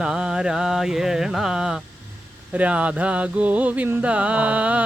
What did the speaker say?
Narayana Radha Govinda.